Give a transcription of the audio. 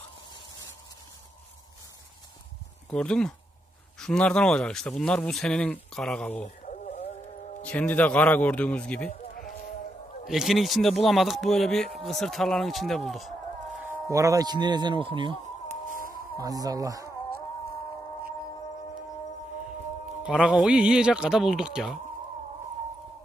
Gördün mü? Şunlardan olacak işte. Bunlar bu senenin kara kavuğu. Kendi de kara gördüğünüz gibi. Ekinin içinde bulamadık. Böyle bir kısır tarlanın içinde bulduk. Bu arada ikindi ezanı okunuyor. Aziz Allah. Kara kavuğu yiyecek kadar bulduk ya.